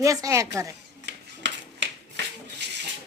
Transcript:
વેસાયા કરે.